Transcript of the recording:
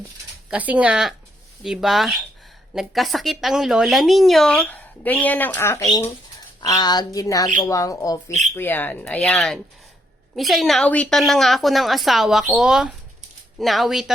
Kasi nga, 'di ba, nagkasakit ang lola ninyo, ganyan ang aking ginagawang office ko yan. Ayan. Minsan, naawitan na nga ako ng asawa ko. Naawitan.